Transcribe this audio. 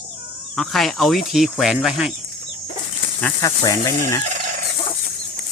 เอาใครเอาวิธีแขวนไว้ให้ นะ ถ้าแขวนไว้นี่นะ